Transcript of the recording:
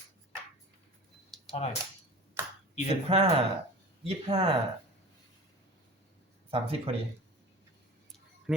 เท่าไหร่อี 15 25 30พอดี